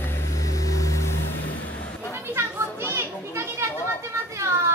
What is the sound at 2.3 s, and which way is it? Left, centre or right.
Children playing, right.